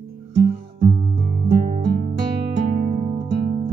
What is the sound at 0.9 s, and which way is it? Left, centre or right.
Music, right.